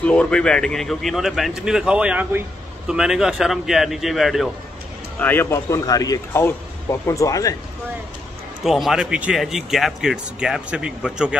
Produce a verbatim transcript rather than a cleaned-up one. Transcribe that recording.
Floor पे ही बैठ गए हैं क्योंकि इन्होंने बेंच नहीं रखा हुआ यहाँ कोई, तो मैंने कहा शर्म क्या है, नीचे ही बैठ जाओ। आइए पॉपकॉर्न खा रही है, खाओ पॉपकॉर्न स्वाद है। तो हमारे पीछे है जी gap kids, gap से भी बच्चों के।